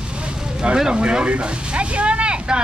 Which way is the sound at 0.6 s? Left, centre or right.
Centre.